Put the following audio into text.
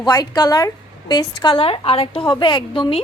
White colour, paste colour, আর একটা হবে একদমই।